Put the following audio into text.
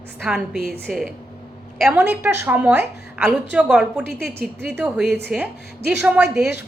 স্থান পেয়েছে। এমন একটা সময় আলোচ্য গল্পটিতে চিত্রিত হয়েছে যে সময় দেশ।